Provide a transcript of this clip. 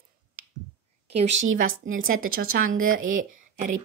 Che usciva nel set Cho Chang e Harry.